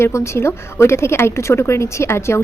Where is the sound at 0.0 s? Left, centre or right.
Left.